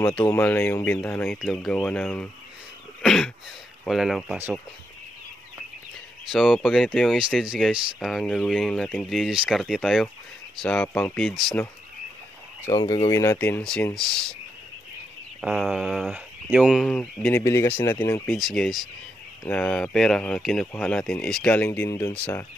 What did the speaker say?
Matumal na yung benta ng itlog gawa ng wala nang pasok. So pag ganito yung stage guys, ang gagawin natin, didiskarte tayo sa pang feeds, no. So ang gagawin natin, since yung binibili kasi natin ng feeds guys, na pera na kinukuha natin is galing din dun sa